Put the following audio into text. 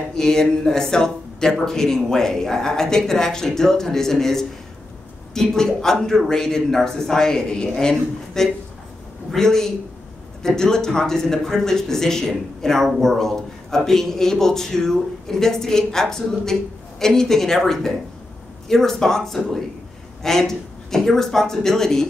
In a self-deprecating way. I think that actually dilettantism is deeply underrated in our society, and that really the dilettante is in the privileged position in our world of being able to investigate absolutely anything and everything, irresponsibly. And the irresponsibility